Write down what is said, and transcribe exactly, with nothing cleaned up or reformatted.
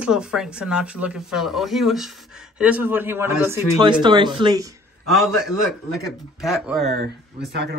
Little Frank Sinatra looking fella. Oh, he was. This was when he wanted to go see Toy Story Flea. Oh, look, look, look at Pet where was talking.